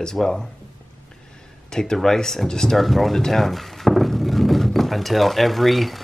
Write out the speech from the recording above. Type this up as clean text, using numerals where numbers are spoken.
As well. Take the rice and just start throwing to town until every